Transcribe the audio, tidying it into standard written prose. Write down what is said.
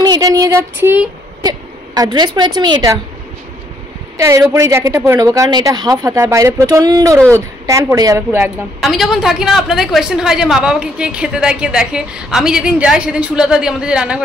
আমি এটা নিয়ে যাচ্ছি, আর ড্রেস পরেছি আমি এটা, এর ওপরে জ্যাকেটটা পরে নেবো, কারণ এটা হাফ হাতার, বাইরে প্রচন্ড রোদ, ট্যান পড়ে যাবে পুরো একদম। আমি যখন থাকি না, আপনাদের কোয়েশ্চেন হয় যে মা বাবাকে কে খেতে দেয়, কে দেখে। আমি যেদিন যাই সেদিন সুলতা দিয়ে আমাদের যে রান্নাঘর।